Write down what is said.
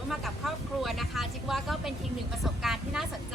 มากับครอบครัวนะคะจิ๊กว่าก็เป็นอีกหนึ่งประสบการณ์ที่น่าสนใจ